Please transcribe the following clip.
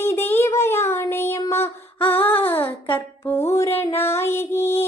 தெய்வ யானையம்மா, ஆ கற்பூர நாயகியே.